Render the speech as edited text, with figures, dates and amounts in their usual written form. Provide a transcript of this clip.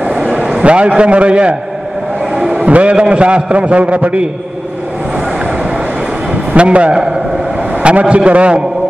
வாழ்க்கை முறையை வேதம் சாஸ்திரம் சொல்றபடி நம்ம அமைச்சுக்கிறோம்.